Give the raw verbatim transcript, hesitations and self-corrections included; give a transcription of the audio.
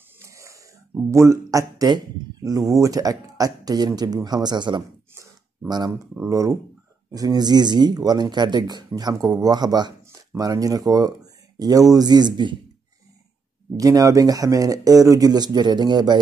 Bul atte lu wuute ak atte Yonent bi Muhammad sallallahu alayhi wasallam. Maanaam loolu suñu juge yi war nañ kaa dégg, ñu xam ko bu baax a baax. Maanaam ñu ne ko yow juge bi, ginnaaw bi nga xamee ne heure julli su jotee dangay bàyyi.